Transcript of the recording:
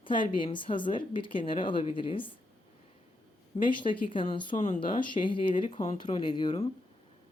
Terbiyemiz hazır. Bir kenara alabiliriz. 5 dakikanın sonunda şehriyeleri kontrol ediyorum.